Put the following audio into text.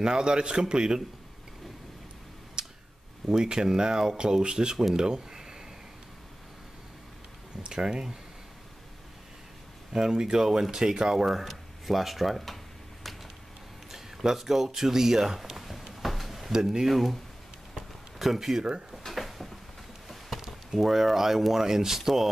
Now that it's completed, we can now close this window. Okay. And we go and take our flash drive. Let's go to the new computer where I want to install.